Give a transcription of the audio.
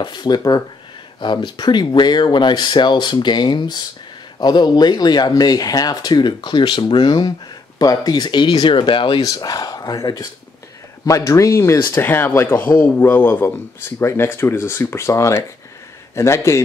Flipper. It's pretty rare when I sell some games, although lately I may have to clear some room, but these 80s era Bally's, I just, my dream is to have like a whole row of them. See, right next to it is a Supersonic, and that game